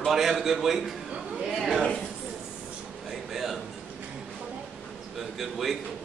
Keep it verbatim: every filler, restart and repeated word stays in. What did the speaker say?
Everybody have a good week? Yes. Amen. It's been a good week.